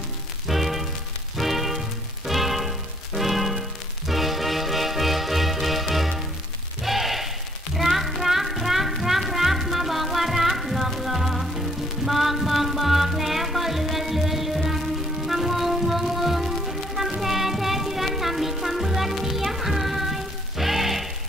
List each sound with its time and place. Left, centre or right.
0.5 s music: centre
6.8 s a sound: centre
7.7 s music: centre